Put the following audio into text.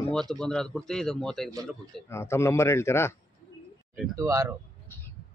30 ಬಂದ್ರೆ ಅದು ಬಿಡ್ತೀವಿ, ಇದು 35 ಬಂದ್ರೆ ಬಿಡ್ತೀವಿ. ಹಾಂ, ತಮ್ಮ ನಂಬರ್ ಹೇಳ್ತೀರಾ? 86.